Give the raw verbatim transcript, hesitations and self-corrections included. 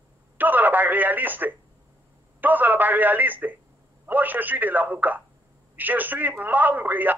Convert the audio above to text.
Tozala baréaliste, tozala baréaliste. Moi, je suis de Lamuka, je suis membre ya.